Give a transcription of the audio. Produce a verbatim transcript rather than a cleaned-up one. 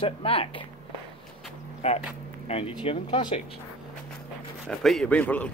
At Mac at Andy Tiernan Classics. Now, Pete, you've been for a little